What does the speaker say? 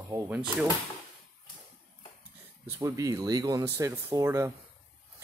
Whole windshield. This would be illegal in the state of Florida.